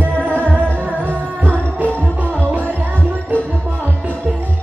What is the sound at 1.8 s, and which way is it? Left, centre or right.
Music, left.